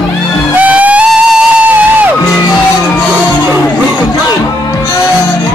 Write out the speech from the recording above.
(no speech)